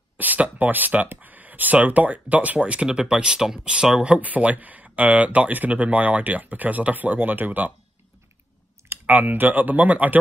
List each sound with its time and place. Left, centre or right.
0.2 s speech: right
9.0 s speech: right